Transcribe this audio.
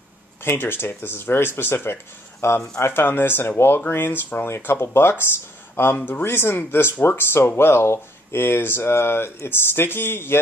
Painter's tape. This is very specific. I found this in a Walgreens for only a couple bucks. The reason this works so well is it's sticky, yet